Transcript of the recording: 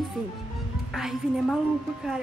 Enfim. Ai, Vini é maluco, cara.